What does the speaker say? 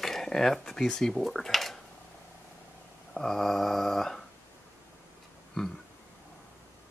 At the PC board.